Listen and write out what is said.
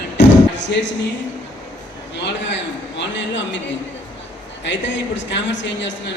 అంటే షేర్స్ని మామూలుగా ఆన్లైన్లో అమ్మిద్ది. అయితే ఇప్పుడు స్కామర్స్ ఏం చేస్తున్నారు?